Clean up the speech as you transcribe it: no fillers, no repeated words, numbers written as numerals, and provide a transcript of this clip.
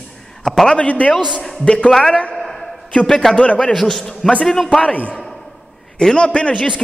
A palavra de Deus declara que o pecador agora é justo, mas ele não para aí. Ele não apenas diz que